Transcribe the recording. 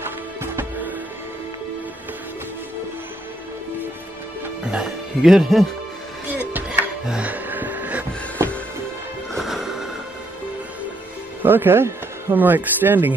You good? Okay, I'm like standing.